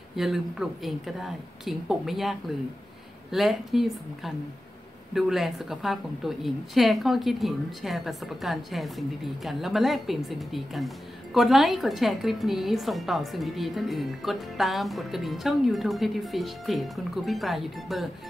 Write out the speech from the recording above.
อย่าลืมปลูกเองก็ได้ ขิงปลูกไม่ยากเลย และที่สำคัญ ดูแลสุขภาพของตัวเอง แชร์ข้อคิดเห็น แชร์ประสบการณ์ แชร์สิ่งดีๆกัน แล้วมาแลกเปลี่ยนสิ่งดีๆกัน กดไลค์ กดแชร์คลิปนี้ ส่งต่อสิ่งดีๆท่านอื่น กดติดตาม กดกระดิ่งช่อง YouTube Healthy Fish เพจคุณครูพี่ปลายูทูบเบอร์